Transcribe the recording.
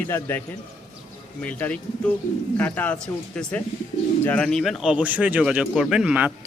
দাঁত দেখেন, মেলটার একটু কাটা আছে, উঠতেছে। যারা নেবেন অবশ্যই যোগাযোগ করবেন। মাত্র।